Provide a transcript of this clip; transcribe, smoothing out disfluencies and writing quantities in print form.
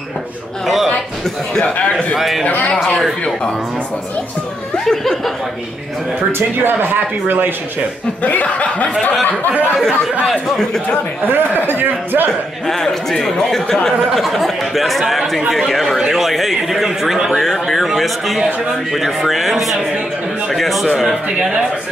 Hello. Yeah, acting. I am here. Pretend you have a happy relationship. You've done it. You've done it. Acting. Best acting gig ever. They were like, hey, could you come drink beer and whiskey with your friends? I guess so.